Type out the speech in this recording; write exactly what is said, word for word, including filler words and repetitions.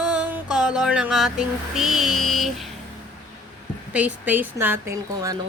Color ng ating tea. Taste-taste natin kung anong